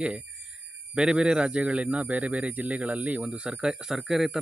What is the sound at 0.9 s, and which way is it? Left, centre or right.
Speech, centre.